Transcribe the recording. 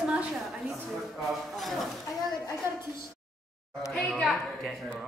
Masha, I need to. I got a t-shirt. Hey guys.